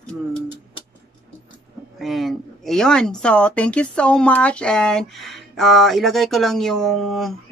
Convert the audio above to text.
And, ayun. So, thank you so much. And, ilagay ko lang yung